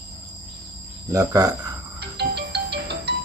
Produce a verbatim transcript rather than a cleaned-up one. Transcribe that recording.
แล้วก็